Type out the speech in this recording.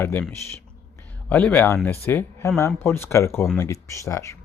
Demiş. Ali ve annesi hemen polis karakoluna gitmişler.